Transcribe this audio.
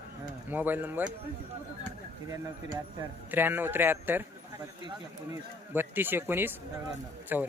Mobile number? 9373. 9373. 3219. 3219. 94. 94.